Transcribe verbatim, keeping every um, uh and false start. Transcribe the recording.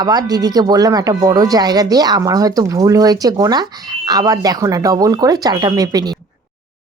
আবার দিদিকে বললাম একটা বড় জায়গা দিয়ে, আমার হয়তো ভুল হয়েছে গোনা, আবার দেখো না ডবল করে চালটা মেপে নিই।